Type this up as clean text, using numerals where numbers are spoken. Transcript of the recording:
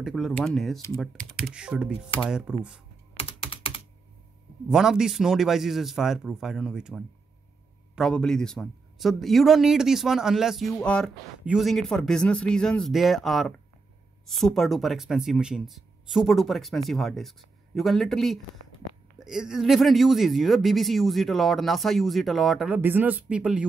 Particular one is, but it should be fireproof. One of these snow devices is fireproof. I don't know which one. Probably this one. So you don't need this one unless you are using it for business reasons. They are super duper expensive machines, super duper expensive hard disks. You can literally, different uses. You know, BBC use it a lot, NASA use it a lot, business people use.